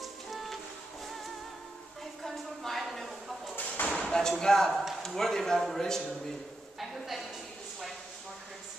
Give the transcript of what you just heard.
I have come to admire the noble couple. That you have, and worthy of admiration of me. I hope that you treat this wife with more courtesy.